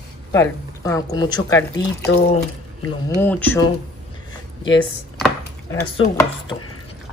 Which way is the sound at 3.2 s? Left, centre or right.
Centre.